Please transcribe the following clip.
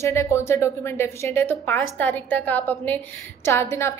है, कौन सा डॉक्यूमेंट डेफिशिएंट है। तो 5 तारीख तक आप अपने 4 दिन आपके।